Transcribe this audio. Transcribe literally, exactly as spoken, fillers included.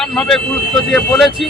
ভাবে গুরুত্ব দিয়ে বলেছি।